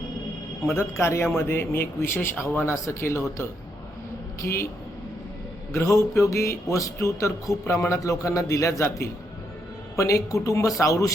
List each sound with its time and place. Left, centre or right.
0.7 s speech: left
2.8 s speech: left
4.4 s speech: left
5.7 s speech: left
9.9 s speech: left